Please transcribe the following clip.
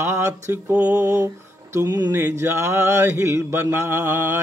को तुमने जाहिल बनाया।